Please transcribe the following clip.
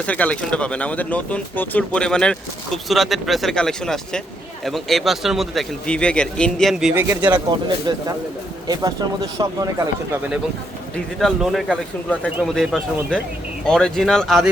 ড্রেসের কালেকশনটা পাবেন। আমাদের নতুন প্রচুর পরিমাণের খুবসুরাতের ড্রেসের কালেকশন আসছে। এবং এই পাঁচটার মধ্যে দেখেন বিবেকের, ইন্ডিয়ান বিবেকের যারা কটনের ড্রেস চান, এই পাঁচটার মধ্যে সব ধরনের কালেকশন পাবেন। এবং ডিজিটাল লোনের কালেকশনগুলো থাকবে আমাদের এই পাঁচটার মধ্যে। অরিজিনাল আদি।